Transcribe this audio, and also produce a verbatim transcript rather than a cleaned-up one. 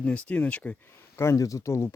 Стіночкою. Канді тут лупа.